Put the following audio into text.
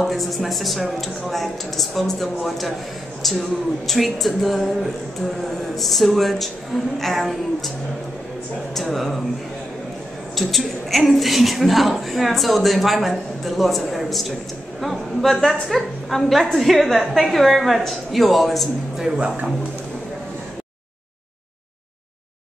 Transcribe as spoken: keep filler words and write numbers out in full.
This is necessary to collect, to dispose the water, to treat the, the sewage, Mm-hmm. and to, to treat anything now. Yeah. So the environment, the laws are very strict. No, but that's good. I'm glad to hear that. Thank you very much. You're always very welcome.